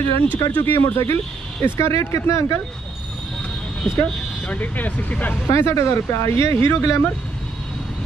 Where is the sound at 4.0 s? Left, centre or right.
Left.